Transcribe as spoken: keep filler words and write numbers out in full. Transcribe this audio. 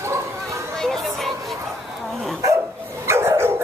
Yes.